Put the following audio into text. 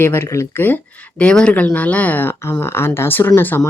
தேவர்களுக்கு. தேவர்கள்னால அந்த அசுரனை.